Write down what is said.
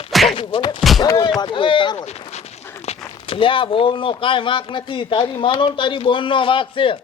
તારી મને તારો બાટલો તારો. એટલે આ વહુનો કાંઈ વાંક નથી, તારી માનો ને તારી બોનનો વાંક છે.